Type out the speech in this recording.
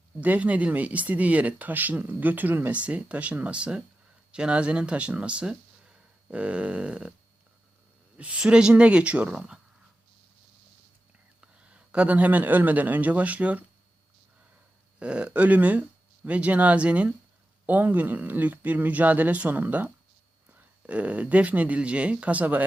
Defnedilmeyi istediği yere götürülmesi, taşınması, cenazenin taşınması sürecinde geçiyor roman. Kadın hemen ölmeden önce başlıyor. Ölümü ve cenazenin 10 günlük bir mücadele sonunda defnedileceği kasabaya.